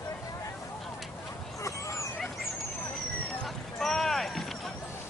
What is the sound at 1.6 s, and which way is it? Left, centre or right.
Dog, left.